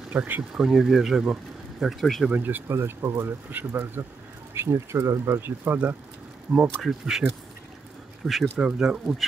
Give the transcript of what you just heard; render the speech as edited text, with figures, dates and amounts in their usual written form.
Tak szybko nie wierzę, bo jak coś, to będzie spadać powoli. Proszę bardzo. Śnieg coraz bardziej pada. Mokry tu się, prawda,